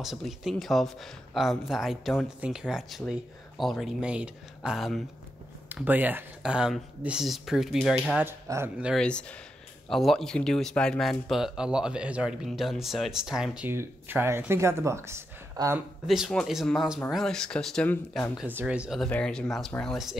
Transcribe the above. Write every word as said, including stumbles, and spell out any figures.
Possibly think of um, that I don't think are actually already made. Um, but yeah, um, this has proved to be very hard. Um, there is a lot you can do with Spider-Man, but a lot of it has already been done, so it's time to try and think out the box. Um, this one is a Miles Morales custom, because um, there is other variants of Miles Morales.